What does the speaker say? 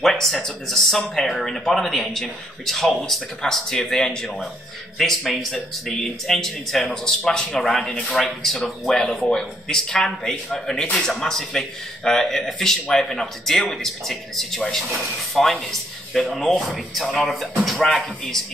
Wet setup, there's a sump area in the bottom of the engine which holds the capacity of the engine oil. This means that the engine internals are splashing around in a great big sort of well of oil. This can be, and it is a massively efficient way of being able to deal with this particular situation, but what you find is that an awfully lot of the drag is